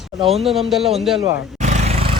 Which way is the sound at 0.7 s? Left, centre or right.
Centre.